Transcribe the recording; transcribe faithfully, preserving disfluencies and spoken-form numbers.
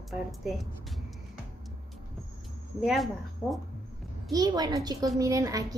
Parte de abajo. Y bueno, chicos, miren, aquí.